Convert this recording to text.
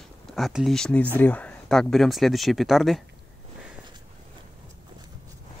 Отличный взрыв. Так, берем следующие петарды.